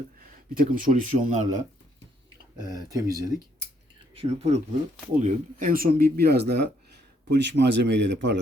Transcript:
Bir takım solüsyonlarla temizledik. Şimdi pırıl pırıl oluyor. En son biraz daha polish malzemeyle de parlatıp.